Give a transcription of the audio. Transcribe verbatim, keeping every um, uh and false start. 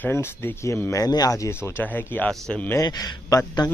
Friends देखिए, मैंने आज ये सोचा है कि आज से मैं पतंग।